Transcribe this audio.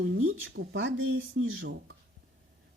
Нічку падає сніжок.